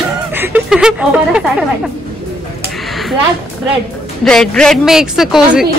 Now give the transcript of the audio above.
Over a sad white. Black, red. Red, red makes the cozy.